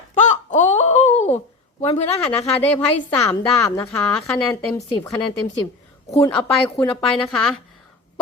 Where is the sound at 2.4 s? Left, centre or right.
Centre.